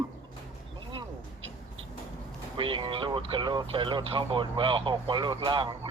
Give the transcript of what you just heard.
วิ่งลูดกันลูดไปลูดข้างบนเมื่อเอาหกมาลูดล่าง